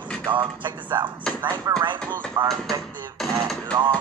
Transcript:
Dog, check this out. Sniper rifles are effective at long